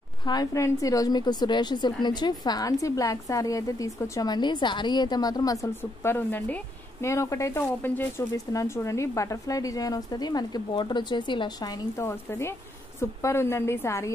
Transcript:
Hi friends, ఈరోజు మీకు Suresh silk నుంచి ఫ్యాన్సీ బ్లాక్ శారీ అయితే తీసుకొచ్చామండి. శారీ అయితే మాత్రం అసలు సూపర్ ఉందండి. నేను ఒకటైతే ఓపెన్ చేసి చూపిస్తున్నాను చూడండి. బటర్ఫ్లై డిజైన్ వస్తుంది, మనకి బోర్డర్ వచ్చేసి ఇలా షైనింగ్తో వస్తుంది. సూపర్ ఉందండి శారీ.